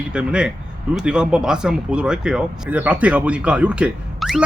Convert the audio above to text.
때문에 이거 한번 맛을 한번 보도록 할게요. 이제 마트에 가보니까 이렇게.